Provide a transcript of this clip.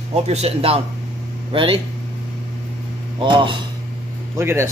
Hope you're sitting down. Ready? Oh, look at this.